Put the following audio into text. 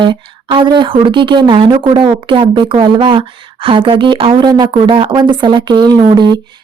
ಆದ್ರೆ ಹುಡುಗಿಗೆ ನಾನು ಕೂಡ ಒಪ್ಪಿಗೆ ಆಗ್ಬೇಕು ಅಲ್ವಾ? ಹಾಗಾಗಿ ಅವರನ್ನ ಕೂಡ ಒಂದು ಸಲ ಕೇಳಿ ನೋಡಿ.